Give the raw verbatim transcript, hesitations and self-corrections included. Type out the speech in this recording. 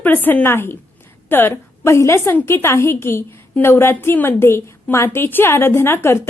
प्रसन्न आहे. तर पहिला संकेत आहे की नवरात्रीमध्ये मातेची आराधना करताना.